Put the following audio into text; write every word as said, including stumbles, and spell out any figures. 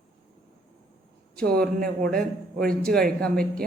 ചോറിന് കൂടെ ഒഴിച്ച് കഴിക്കാൻ പറ്റിയ.